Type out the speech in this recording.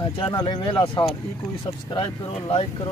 Channel ہے ویلا سال، ایکوں وی سبسکرائب کرو، لائک کرو۔